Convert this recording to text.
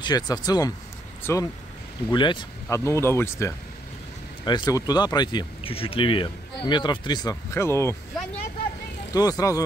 Получается, в целом гулять одно удовольствие. А если вот туда пройти, чуть-чуть левее, метров 300, hello, то сразу.